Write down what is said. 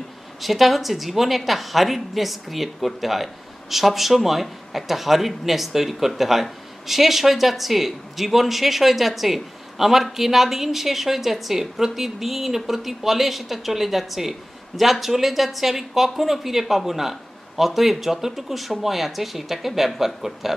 সেটা হচ্ছে জীবনে একটা হারিডনেস ক্রিয়েট করতে হয়, সবসময় একটা হারিডনেস তৈরি করতে হয়। শেষ হয়ে যাচ্ছে জীবন, শেষ হয়ে যাচ্ছে, আমার কেনা দিন শেষ হয়ে যাচ্ছে, প্রতিদিন প্রতি পলে সেটা চলে যাচ্ছে, যা চলে যাচ্ছে আমি কখনো ফিরে পাবো না। অতএব যতটুকু সময় আছে সেইটাকে ব্যবহার করতে হবে।